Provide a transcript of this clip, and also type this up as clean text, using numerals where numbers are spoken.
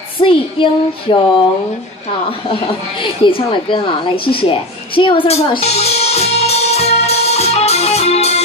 最英雄，好，也唱的歌哈，来谢谢，谢谢我们所有朋友。